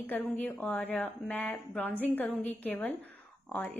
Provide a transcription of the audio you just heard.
करूंगी और मैं ब्रॉन्जिंग करूंगी केवल। और।